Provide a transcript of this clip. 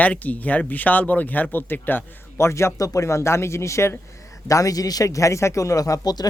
ঘের কি ঘের, বিশাল বড় ঘের, প্রত্যেকটা পর্যাপ্ত পরিমাণ। দামি জিনিসের ঘেরই থাকে অন্যরকম। আর প্রত্যেকটা।